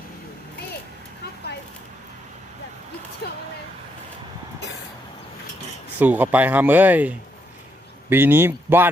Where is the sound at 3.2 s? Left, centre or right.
Left.